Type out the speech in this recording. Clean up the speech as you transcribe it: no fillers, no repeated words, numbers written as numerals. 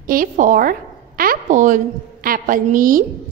A for apple. Apple mean